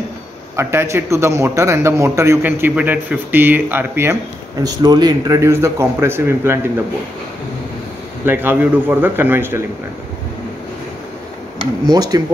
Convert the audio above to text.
Attach it to the motor, and the motor you can keep it at 50 RPM and slowly introduce the compressive implant in the bone, like how you do for the conventional implant. Most important.